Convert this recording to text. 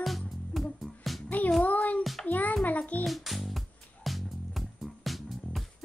Ayun. Yan, malaki.